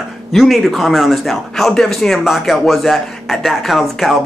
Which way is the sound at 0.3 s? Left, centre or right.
Centre.